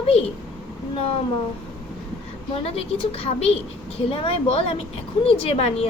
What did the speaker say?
খাবি? না মা। ময়না, তুই কিছু খাবি? খেলে আমায় বল, আমি এখনই যে বানিয়ে।